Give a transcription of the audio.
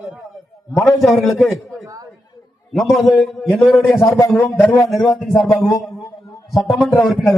மனோஜ் அவர்களுக்கு நமது எல்லோருடைய சார்பாகவும் தர்வா நிர்வாகத்தின் சார்பாகவும் சட்டமன்ற உறுப்பினர்.